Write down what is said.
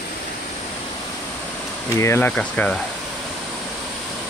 Y es la cascada.